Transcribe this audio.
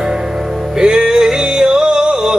嘿哟。